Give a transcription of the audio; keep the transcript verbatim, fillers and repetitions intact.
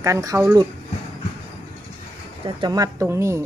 กันเขาหลุด จะจะมัดตรงนี้